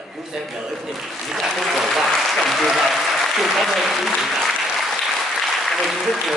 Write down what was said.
Chú sẽ gửi thêm những ca khúc Hồ Văn trong tương lai. Xin cảm ơn quý vị. Cảm ơn chú rất nhiều.